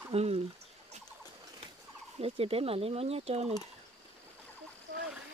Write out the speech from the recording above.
Ừ. Để chị bé mà lấy món nhá trâu này.